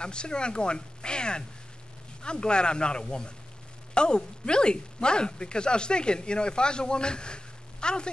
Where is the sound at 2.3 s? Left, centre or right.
Left.